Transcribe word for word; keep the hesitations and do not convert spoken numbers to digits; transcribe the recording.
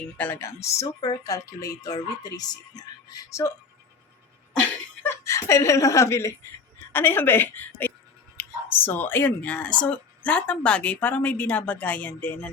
Talagang super calculator with receipt na. So, ayun na nabili. Ano yan, be? So, ayun nga. So, lahat ng bagay parang may binabagayan din.